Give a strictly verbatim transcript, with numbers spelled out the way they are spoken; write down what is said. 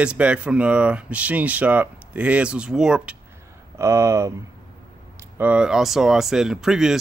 It's back from the machine shop. The heads was warped. Um, uh, also, I said in the previous